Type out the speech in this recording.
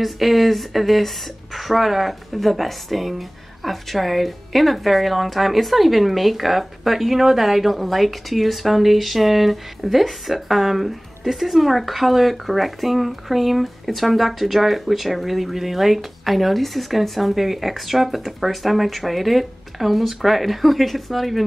Is this product the best thing I've tried in a very long time? It's not even makeup, but you know that I don't like to use foundation. This is more color correcting cream. It's from Dr. Jart, which I really, really like. I know this is gonna sound very extra, but the first time I tried it, I almost cried. Like, it's not even